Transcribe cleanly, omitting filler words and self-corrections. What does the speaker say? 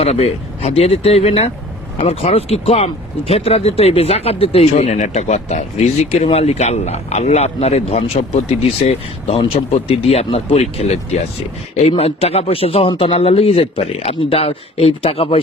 করাবে, হাদিয়া দিতে হইবে না? আবার খরচ কি কম? ফেতরা দিতে হইবে, জাকাত দিতে হইবে। শোনেন একটা কথা, রিজিকের মালিক আল্লাহ। আল্লাহ আপনার ধন সম্পত্তি দিছে, ধন সম্পত্তি দিয়ে আপনার পরীক্ষা লইতে আছে। এই টাকা পয়সা যখন তখন আল্লাহ লইয়ে যেতে পারে। আপনি এই টাকা পয়সা।